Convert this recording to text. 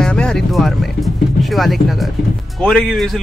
हमें हरिद्वार में, शिवालिक नगर। कोहरे की वजह से।